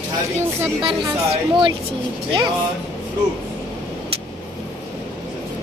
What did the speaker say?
Cucumber has small seed. Yes. They are fruits.